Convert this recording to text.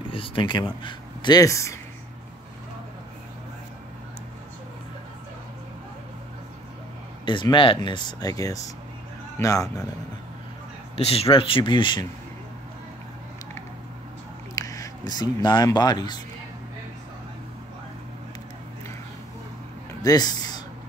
This thing came out. This is madness, I guess. No. This is retribution. You see, 9 bodies. This.